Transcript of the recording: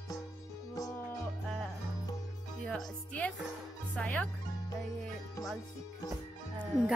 वो यो STS सहायक, ये मानसिक।